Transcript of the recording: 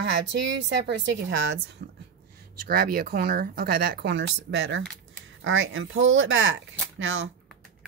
I have two separate sticky tides. Just grab you a corner. Okay, that corner's better. All right, and pull it back. Now,